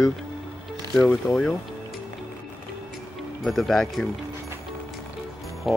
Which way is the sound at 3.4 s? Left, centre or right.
Centre.